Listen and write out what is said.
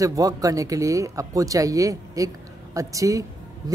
Work करने के लिए आपको चाहिए एक अच्छी।